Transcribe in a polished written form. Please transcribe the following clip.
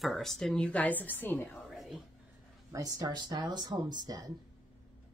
First, and you guys have seen it already, my Star Stylist Homestead.